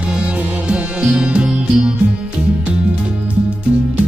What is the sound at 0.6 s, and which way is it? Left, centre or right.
Music, centre.